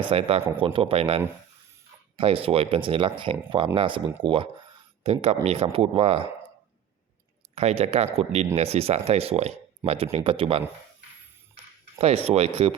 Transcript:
สายตาของคนทั่วไปนั้น ไท่ส่วยเป็นสัญลักษณ์แห่งความน่าสะพรึงกลัว ถึงกับมีคำพูดว่า ใครจะกล้าขุดดินเหนือศีรษะไท่ส่วยมาจนถึงปัจจุบัน ไท่ส่วยคือ